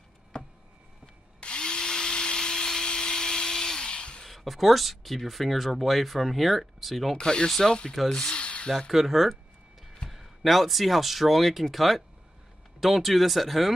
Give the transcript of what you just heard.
Of course, keep your fingers away from here so you don't cut yourself, because that could hurt. Now let's see how strong it can cut. Don't do this at home.